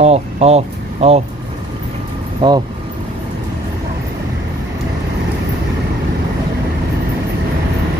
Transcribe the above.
आओ आओ आओ आओ।